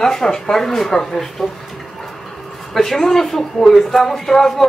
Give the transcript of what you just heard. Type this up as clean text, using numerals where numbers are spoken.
Нашу ошпаренную капусту. Почему на сухую? Потому что, возможно,